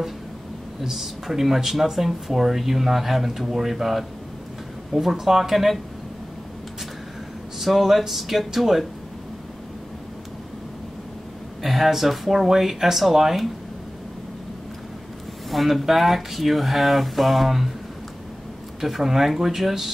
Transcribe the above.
It's pretty much nothing for you not having to worry about overclocking it. So let's get to it. It has a 4-way SLI. On the back you have different languages.